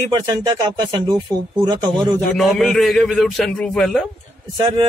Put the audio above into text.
Percent तक आपका sunroof पूरा कवर हो जाता है। नॉर्मल रहेगा विदाउट सनरूफ वाला? सर।